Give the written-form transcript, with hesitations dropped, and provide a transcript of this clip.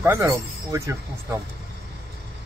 Камеру очень вкусно.